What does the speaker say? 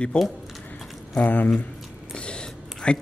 People. I